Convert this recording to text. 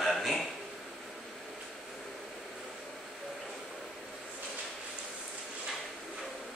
Menni.